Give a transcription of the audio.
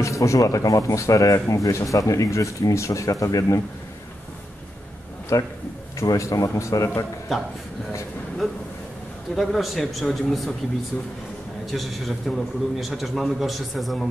Stworzyła taką atmosferę, jak mówiłeś ostatnio, Igrzysk i Mistrzostw Świata w jednym. Tak? Czułeś tą atmosferę, tak? Tak. No, to rokrocznie przychodzi mnóstwo kibiców. Cieszę się, że w tym roku również, chociaż mamy gorszy sezon, mamy